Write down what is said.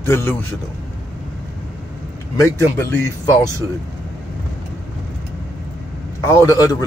Delusional. Make them believe falsehood. All the other